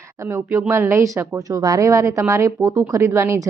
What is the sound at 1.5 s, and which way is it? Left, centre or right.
Speech, right.